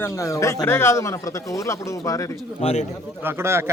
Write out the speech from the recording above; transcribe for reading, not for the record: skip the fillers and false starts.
అంటే ఇక్కడే కాదు, మన ప్రతి ఒక్క ఊర్లో అప్పుడు బారేటి అక్కడ.